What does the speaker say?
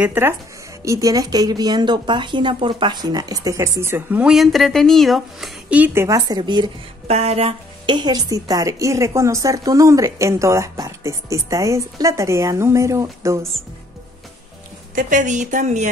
Letras y tienes que ir viendo página por página. Este ejercicio es muy entretenido y te va a servir para ejercitar y reconocer tu nombre en todas partes. Esta es la tarea número 2. Te pedí también